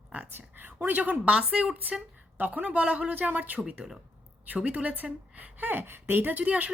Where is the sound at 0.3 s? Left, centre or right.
Right.